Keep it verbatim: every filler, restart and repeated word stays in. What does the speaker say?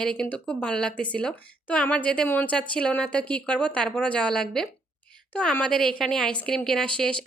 কিন্তু খুব ভালো লাগতেছিল। তো আমার যেতে মন চাচ্ছিল না, তো কী করবো, তারপরও যাওয়া লাগবে। তো আমাদের এখানে আইসক্রিম কেনা শেষ।